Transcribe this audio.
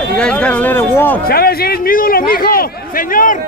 You guys gotta let it walk. Chávez, eres mi ídolo, mijo, señor.